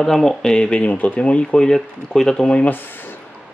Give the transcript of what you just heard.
も、紅もとてもいい鯉だと思います。